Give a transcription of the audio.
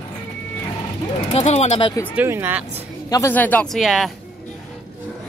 I don't know why the keeps doing that. The officer doctor, yeah.